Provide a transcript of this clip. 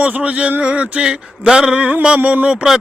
సృజించి ధర్మమును.